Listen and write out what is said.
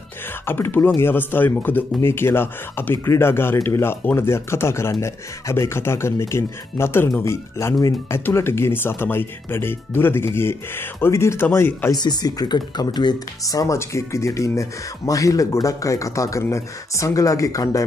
අපිට පුළුවන් ඒ අවස්ථාවේ මොකද වුනේ කියලා අපේ ක්‍රීඩාගාරයට වෙලා ඕන දෙයක් කතා කරන්න. හැබැයි කතා කරන එකෙන් නතර නොවි ලණුවෙන් ඇතුළට ගිය නිසා තමයි වැඩේ දුර දිග ගියේ. ඔය විදිහට තමයි ICC cricket කමිටුවේත් සමාජිකයෙක් විදිහට ඉන්න මහේල ගොඩක් අය කතා කරන සංගලාගේ කණ්ඩායම.